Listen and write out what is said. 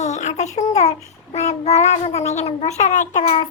এত সুন্দর, মানে বলার মতো না। এখানে বসার একটা ব্যবস্থা।